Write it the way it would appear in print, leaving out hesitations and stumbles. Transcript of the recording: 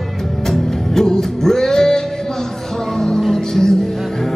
Will break my heart in.